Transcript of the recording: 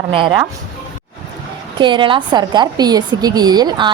പറഞ്ഞുതരാം. കേരള സർക്കാർ PSCക്ക് കീഴിൽ.